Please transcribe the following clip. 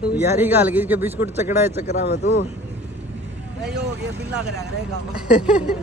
यारी गाल की इसके बिस्कुट चकड़ा है चकरा में तू। नहीं हो गया, बिल्ला करा करेगा।